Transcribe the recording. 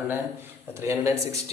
360.